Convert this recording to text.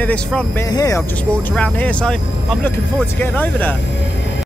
This front bit here, I've just walked around here, so I'm looking forward to getting over there.